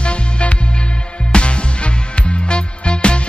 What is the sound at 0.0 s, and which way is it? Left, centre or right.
Music, left.